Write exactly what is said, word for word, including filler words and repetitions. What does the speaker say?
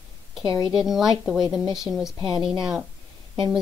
Carrie didn't like the way the mission was panning out and was.